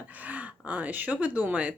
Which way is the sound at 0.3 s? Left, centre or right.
Right.